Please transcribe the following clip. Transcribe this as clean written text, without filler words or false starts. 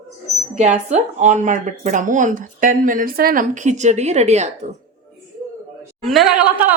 Gas on ಮಾಡಿಬಿಟ್ಬಿಡಮು. ಒಂದು 10 minutes ನಮ್ಮ khichdi ready ಆಯ್ತು. ಸುಮ್ಮನೆ ಆಗಲತ್ತಳ.